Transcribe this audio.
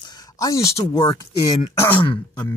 I used to work in a